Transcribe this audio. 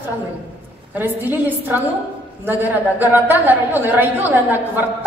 Страны. Разделили страну на города, города на районы, районы на кварталы.